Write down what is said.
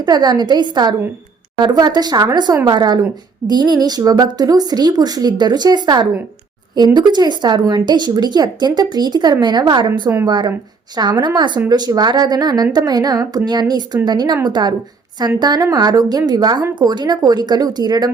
ప్రాధాన్యత ఇస్తారు. తరువాత శ్రావణ సోమవారాలు. దీనిని శివభక్తులు స్త్రీ పురుషులిద్దరూ చేస్తారు. ఎందుకు చేస్తారు అంటే శివుడికి అత్యంత ప్రీతికరమైన వారం సోమవారం. శ్రావణ మాసంలో శివారాధన అనంతమైన పుణ్యాన్ని ఇస్తుందని నమ్ముతారు. సంతానం, ఆరోగ్యం, వివాహం, కోరిన కోరికలు తీరడం.